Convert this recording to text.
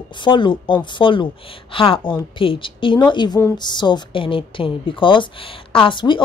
Follow, unfollow her on page, e not even solve anything, because as we